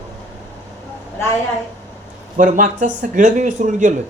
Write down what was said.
आहे आहे. बरं, मागचं सगळं मी विसरून गेलोय.